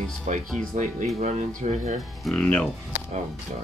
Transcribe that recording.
Spikies lately running through here? No. Oh, darn.